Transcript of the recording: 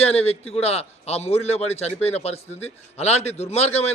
అనే వ్యక్తి కూడా ఆ మోరిలో పడి చనిపోయిన పరిస్థితి ఉంది. అలాంటి దుర్మార్గమైన.